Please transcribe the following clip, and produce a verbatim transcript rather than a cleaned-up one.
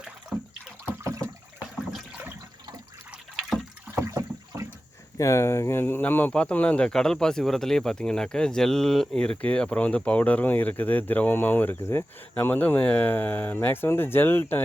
நம்ம பார்த்தோம்னா இந்த கடல் பாசி உரத்துலேயே பார்த்திங்கனாக்கா ஜெல் இருக்குது, அப்புறம் வந்து பவுடரும் இருக்குது, திரவமாகவும் இருக்குது. நம்ம வந்து மேக்ஸிமம் வந்து ஜெல்.